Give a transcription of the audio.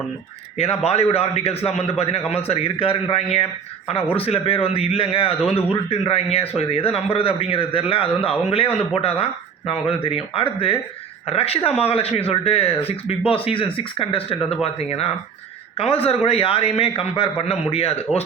ஏன்னா பாலிவுட் ஆர்டிகல்ஸ்லாம் வந்து பார்த்தீங்கன்னா கமல் சார் இருக்காருன்றாங்க. ஆனால் ஒரு சில பேர் வந்து இல்லைங்க, அது வந்து உருட்டுன்றாங்க. ஸோ இது எதை நம்புறது அப்படிங்கிறது தெரில. அது வந்து அவங்களே வந்து போட்டால் தான் நமக்கு வந்து தெரியும். அடுத்து ரக்ஷிதா மகாலட்சுமின்னு சொல்லிட்டு Bigg Boss season 6 contestant வந்து பார்த்தீங்கன்னா கமல் சார் கூட யாரையுமே கம்பேர் பண்ண முடியாது.